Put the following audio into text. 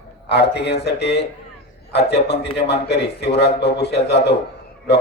आर्थिक यांसाठी आजच्या पंक्तीचे मानकरी शिवराज बाबूशा जाधव.